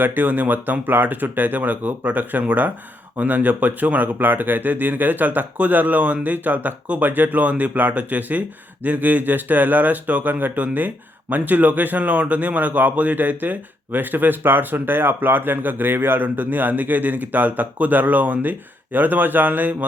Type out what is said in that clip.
కట్టి ఉంది మొత్తం ప్లాట్ చుట్టూ అయితే మనకు ప్రొటెక్షన్ కూడా ఉందని చెప్పొచ్చు మనకు ప్లాట్కి అయితే. దీనికైతే చాలా తక్కువ ధరలో ఉంది, చాలా తక్కువ బడ్జెట్లో ఉంది ప్లాట్ వచ్చేసి. దీనికి just LRS token కట్టి ఉంది. మంచి లొకేషన్లో ఉంటుంది. మనకు ఆపోజిట్ అయితే west face plots ఉంటాయి. ఆ ప్లాట్ వెనక గ్రేవ్ యార్డ్ ఉంటుంది. అందుకే దీనికి చాలా తక్కువ ధరలో ఉంది. ఎవరైతే మా ఛానల్ని